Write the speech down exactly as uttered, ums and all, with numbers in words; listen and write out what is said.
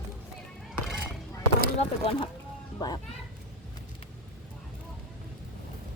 วันนี้เราไปก่อนครับบายครับ